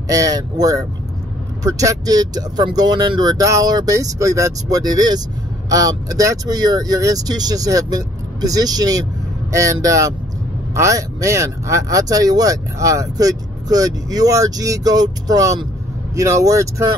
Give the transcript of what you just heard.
And we're protected from going under a dollar. Basically, that's what it is. That's where your institutions have been positioning. And I'll tell you what, could URG go from, you know, where it's currently